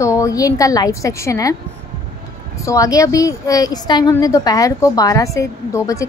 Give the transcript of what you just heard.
तो ये इनका लाइव सेक्शन है। सो आगे अभी इस टाइम हमने दोपहर को 12 से 2 बजे।